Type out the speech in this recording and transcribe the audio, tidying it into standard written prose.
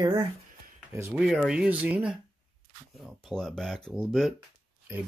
Here is we are using, I'll pull that back a little bit, a